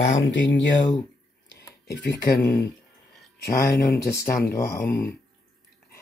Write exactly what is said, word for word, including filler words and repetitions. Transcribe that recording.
Surrounding you. If you can try and understand what I'm